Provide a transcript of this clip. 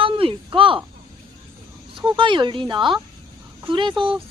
나무일까? 소가 열리나? 그래서.